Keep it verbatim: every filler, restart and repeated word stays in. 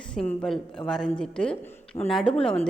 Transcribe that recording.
Symbol வரைஞ்சிட்டு நடுவில் வந்து.